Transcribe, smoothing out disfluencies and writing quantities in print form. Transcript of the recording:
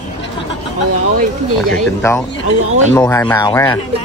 Ôi, cái gì vậy? Tính toán. Anh mua hai màu ha.